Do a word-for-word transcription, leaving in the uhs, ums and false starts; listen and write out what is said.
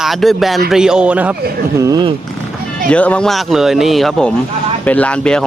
ด้วยแบรนด์รีโอนะครับอื้อหือ เยอะมากๆเลยนี่ครับผมเป็นลานเบียร์ของ